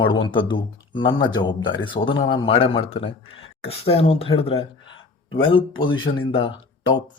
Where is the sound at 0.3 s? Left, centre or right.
Left.